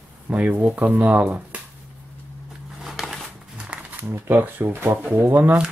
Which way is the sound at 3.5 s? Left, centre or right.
Centre.